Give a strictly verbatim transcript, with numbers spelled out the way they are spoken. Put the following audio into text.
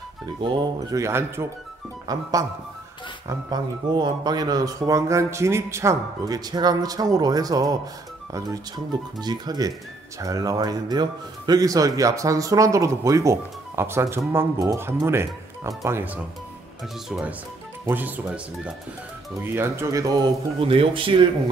그리고 저기 안쪽 안방, 안방이고 안방에는 소방관 진입창, 요게 채광창으로 해서 아주 이 창도 큼직하게 잘 나와 있는데요. 여기서 이 앞산 순환도로도 보이고 앞산 전망도 한눈에 안방에서 하실 수가 있, 보실 수가 있습니다. 여기 안쪽에도 부부 내욕실 공간.